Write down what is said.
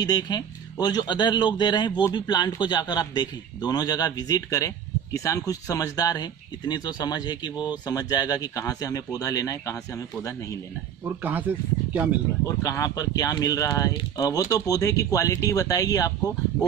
देखें और जो अदर लोग दे रहे हैं वो भी प्लांट को जाकर आप देखें, दोनों जगह विजिट करें। किसान कुछ समझदार है, इतनी तो समझ है कि वो समझ जाएगा कि कहाँ से हमें पौधा लेना है, कहाँ से हमें पौधा नहीं लेना है और कहाँ से क्या मिल रहा है और कहाँ पर क्या मिल रहा है। वो तो पौधे की क्वालिटी बताएगी आपको।